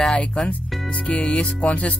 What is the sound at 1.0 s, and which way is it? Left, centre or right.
Music, left.